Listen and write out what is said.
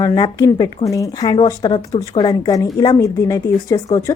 Napkin పెట్టుకొని hand wash తర్వాత తుడుచుకోవడానికి కానీ ఇలా మీరు దీన్ని అయితే యూస్ చేసుకోవచ్చు.